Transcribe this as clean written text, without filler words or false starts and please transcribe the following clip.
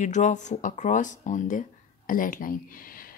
You draw a cross on the alert line.